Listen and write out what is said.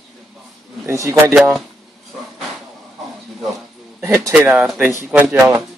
电视关掉。彼册啦，电视关掉啦。